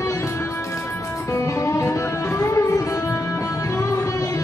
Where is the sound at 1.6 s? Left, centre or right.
Left.